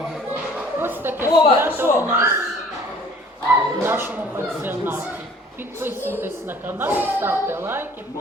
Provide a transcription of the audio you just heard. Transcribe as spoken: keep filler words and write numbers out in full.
Ось таке свято у нас в нашому пансіонаті. Підписуйтесь на канал, ставте лайки.